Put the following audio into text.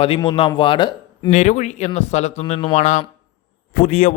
13-ാം ward നിരകുഴി എന്ന സ്ഥലത്തു നിന്നുമാണ്. പുതിയ.